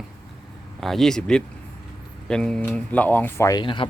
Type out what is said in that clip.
20 ลิตร เป็นละอองฝอยนะครับ